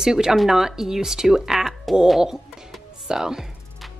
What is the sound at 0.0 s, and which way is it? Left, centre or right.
A woman's voice, centre.